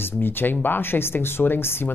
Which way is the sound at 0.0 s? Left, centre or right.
Left.